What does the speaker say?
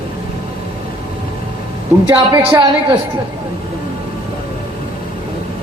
तुमच्या अपेक्षा अनेक असतील.